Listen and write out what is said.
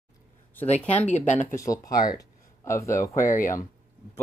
So they can be a beneficial part of the aquarium.